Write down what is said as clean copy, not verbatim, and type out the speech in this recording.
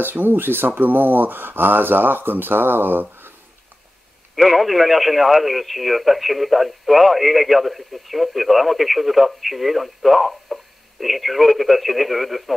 Ou c'est simplement un hasard comme ça? Non, non, d'une manière générale, je suis passionné par l'histoire et la guerre de sécession, c'est vraiment quelque chose de particulier dans l'histoire. Et j'ai toujours été passionné de ce